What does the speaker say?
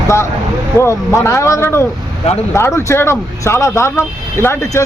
మా న్యాయవాదులను దాడులు చేయడం చాలా దారుణం. ఇలాంటి.